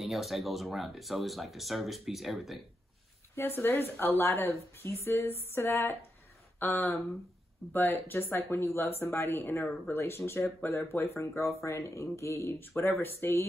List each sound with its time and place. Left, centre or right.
0.0 s speech: centre
3.3 s speech: left
4.8 s a sound: left
6.6 s speech: left
11.4 s speech: left
12.6 s speech: left